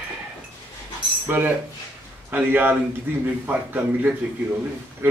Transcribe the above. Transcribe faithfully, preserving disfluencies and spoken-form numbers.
Böyle hani yarın gideyim bir partiden milletvekili olayım.